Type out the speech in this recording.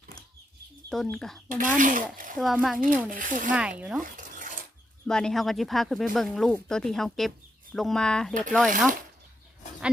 ต้นก็ประมาณนี้แหละ แต่ว่าหมากงิ้วนี่ปลูกง่ายอยู่เนาะ บาดนี้เฮาก็สิพาขึ้นไปเบิ่งลูกตัวที่เฮาเก็บลงมาเรียบร้อยเนาะ อัน